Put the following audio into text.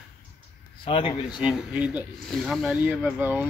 Sadiq bilir. İlham Əliyevə və onun.